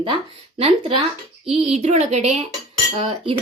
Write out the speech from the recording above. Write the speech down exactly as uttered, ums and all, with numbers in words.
ನಂತರ ಈ ಇದ್ರೊಳಗಡೆ ಇದ್ರ.